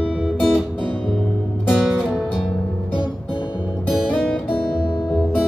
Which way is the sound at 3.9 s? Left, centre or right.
Centre.